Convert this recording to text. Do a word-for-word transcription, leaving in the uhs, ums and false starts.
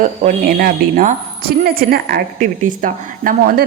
One என்ன அப்படின்னா, சின்ன சின்ன ஆக்டிவிட்டீஸ் தான். நம்ம வந்து.